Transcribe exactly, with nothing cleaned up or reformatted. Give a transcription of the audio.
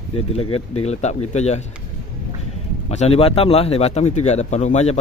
Dia diletak begitu aja. Macam di Batam lah, di Batam itu juga depan rumah aja.